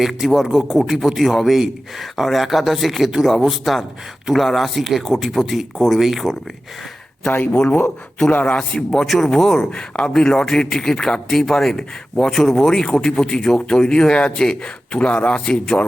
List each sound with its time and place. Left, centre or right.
0.0 s a man's voice: centre
7.5 s speech: left
8.3 s a man's voice: left
8.5 s a man's voice: centre; by 15.9 s left